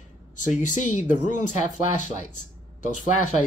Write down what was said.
So you see, the rooms have flashlights. Those flashlights